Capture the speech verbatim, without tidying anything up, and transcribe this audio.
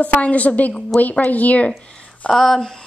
Find there's a big weight right here. Uh,